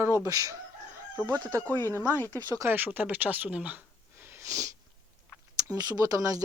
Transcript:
Робиш? Роботи такої нема, і ти все кажеш, що в тебе часу нема. Ну, субота в нас.